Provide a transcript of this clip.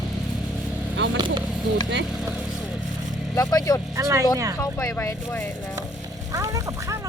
เอามันทุกสูตรไหม เอาทุกสูตรแล้วก็หยด อะไร ชูรส เนี่ย เข้าไปไว้ด้วยแล้ว เอาแล้วกับข้าว